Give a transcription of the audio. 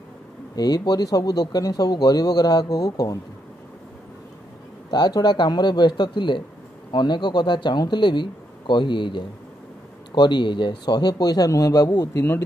ଏହିପରି ସବୁ ଦୋକାନୀ ସବୁ ଗରିବ ଗ୍ରାହକକୁ କହନ୍ତି। ତା ଛଡ଼ା କାମରେ ବ୍ୟସ୍ତ ଥିଲେ ଅନେକ କଥା ଚାହୁଁଥିଲେ ବି କହି ହେଇଯାଏ, କରି ହେଇଯାଏ। 100 ପଇସା ନୁହେଁ ବାବୁ, ତିନୋଟି।